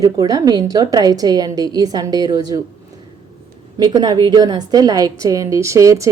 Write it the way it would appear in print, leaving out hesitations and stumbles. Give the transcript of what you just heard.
మీరు కూడా మీ ఇంట్లో ట్రై చేయండి ఈ సండే రోజు. మీకు నా వీడియో నచ్చితే లైక్ చేయండి, షేర్ చేయండి.